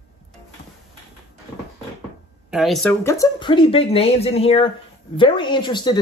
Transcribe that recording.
All right, so we've got some pretty big names in here. Very interested to